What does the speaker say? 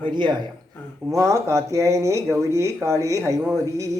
പര്യായം. Uma, Katyayani, Gauri, Kali, Haimavathi.